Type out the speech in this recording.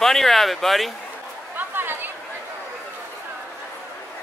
Bunny rabbit, buddy.